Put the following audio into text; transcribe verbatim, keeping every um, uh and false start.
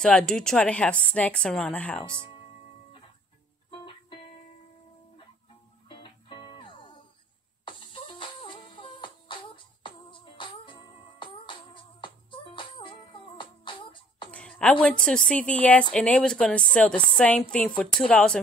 So I do try to have snacks around the house. I went to C V S and they was gonna sell the same thing for two dollars and